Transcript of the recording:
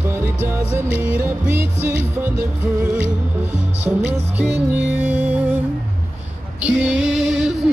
But it doesn't need a beat to find the groove. So I'm asking you, give.